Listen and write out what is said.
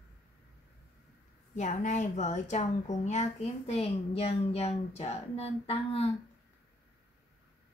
Dạo này vợ chồng cùng nhau kiếm tiền dần dần trở nên tăng.